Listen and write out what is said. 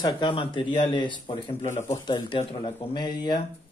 Acá materiales, por ejemplo, la posta del Teatro La Comedia.